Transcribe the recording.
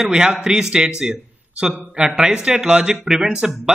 We have three states here. So tristate logic prevents a